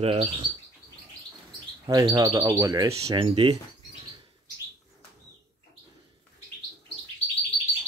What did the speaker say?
فراخ. هاي هذا أول عش عندي.